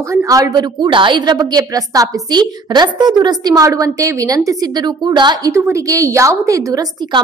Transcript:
ಮೋಹನ್ ಆಳ್ವರು ಕೂಡ ಇದರ ಬಗ್ಗೆ ಪ್ರಸ್ತಾಪಿಸಿ ರಸ್ತೆ ದುರಸ್ತಿ ಮಾಡುವಂತೆ ವಿನಂತಿಸಿದ್ದರೂ ಕೂಡ ಇದುವರೆಗೆ ಯಾವುದೇ ದುರಸ್ತಿ.